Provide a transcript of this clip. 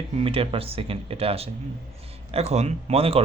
Metre per second এটা আসে। এখন মনে করো।